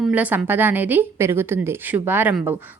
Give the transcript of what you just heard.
సంపద అనేది పెరుగుతుంది. శుభారంభం.